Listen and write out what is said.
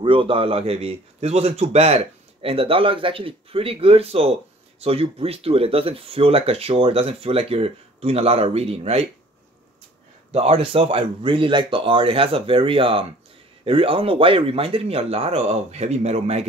Real dialogue heavy. This wasn't too bad. And the dialogue is actually pretty good, so you breeze through it. It doesn't feel like a chore. It doesn't feel like you're doing a lot of reading, right? The art itself, I really like the art. It has a very, I don't know why, it reminded me a lot of Heavy Metal Magazine.